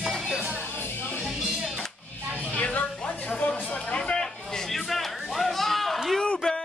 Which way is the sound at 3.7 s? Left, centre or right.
Left.